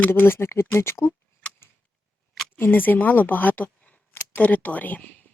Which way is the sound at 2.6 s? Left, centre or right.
Left.